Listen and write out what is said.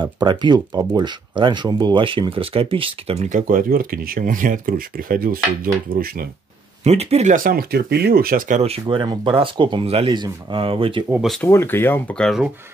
Пропил побольше. Раньше он был вообще микроскопический, там никакой отвертки, ничем его не открутишь. Приходилось все делать вручную. Ну и теперь для самых терпеливых, сейчас, короче говоря, мы бороскопом залезем в эти оба стволика, я вам покажу,